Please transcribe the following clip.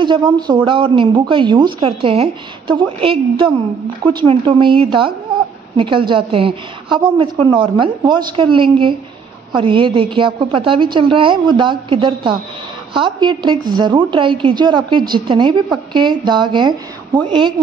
जब हम सोडा और नींबू का यूज़ करते हैं तो वो एकदम कुछ मिनटों में ही दाग निकल जाते हैं। अब हम इसको नॉर्मल वॉश कर लेंगे और ये देखिए आपको पता भी चल रहा है वो दाग किधर था। आप ये ट्रिक ज़रूर ट्राई कीजिए और आपके जितने भी पक्के दाग हैं वो एक।